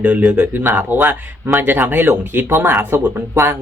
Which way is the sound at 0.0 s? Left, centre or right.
Centre.